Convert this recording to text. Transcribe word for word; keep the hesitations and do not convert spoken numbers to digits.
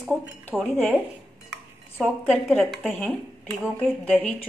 इसको थोड़ी देर सोक करके रखते हैं, भिगो के दही।